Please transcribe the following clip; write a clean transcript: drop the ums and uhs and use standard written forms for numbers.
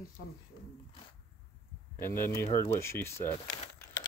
Consumption. And then you heard what she said.